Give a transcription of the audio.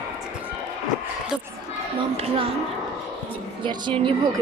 Dobra, mam plan. Ja cię nie mogę.